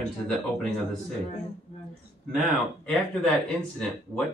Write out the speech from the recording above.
To the opening of the sea. Right. Now, after that incident, what